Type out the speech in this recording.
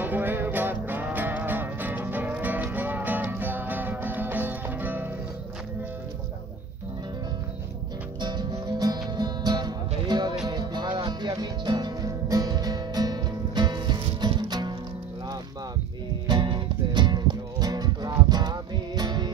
Vuelvo atrás, no vuelvo atrás. Seguimos cantando. A pedido de mi estimada tía Micha. Clama a mí, dice el Señor, clama a mí.